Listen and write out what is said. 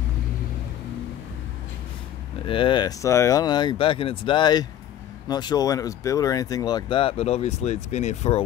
Yeah, so I don't know, back in its day, not sure when it was built or anything like that, but obviously it's been here for a